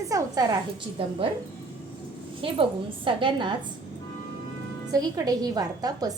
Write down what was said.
अवतार आहे चिदंबर. हे बघून सगळ्यांनाच सगळीकडे ही वार्ता.